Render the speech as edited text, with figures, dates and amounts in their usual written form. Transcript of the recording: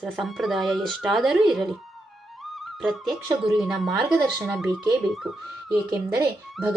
ಸಂಪ್ರದಾಯ ಎಷ್ಟಾದರೂ ಇರಲಿ, ಪ್ರತ್ಯಕ್ಷ ಗುರುವಿನ ಮಾರ್ಗದರ್ಶನ ಬೇಕೇ ಬೇಕು. ಏಕೆಂದರೆ.